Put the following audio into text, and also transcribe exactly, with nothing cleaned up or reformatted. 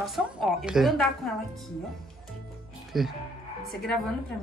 Só, ó, eu vou andar com ela aqui, ó. Que? Você gravando pra mim.